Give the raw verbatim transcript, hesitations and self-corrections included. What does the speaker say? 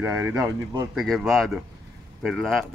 La verità, ogni volta che vado per la,